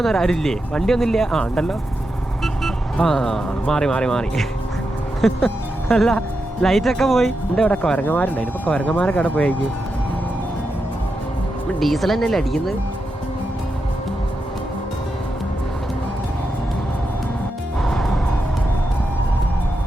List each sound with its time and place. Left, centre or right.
0.0 s speech: centre
5.2 s speech: centre
6.6 s speech: centre
7.9 s speech: left
11.8 s speech: centre
17.8 s music: centre